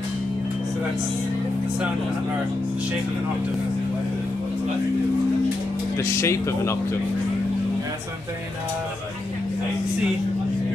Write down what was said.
So that's the sound of or the shape of an octave. The shape of an octave. Yeah, so I'm playing C.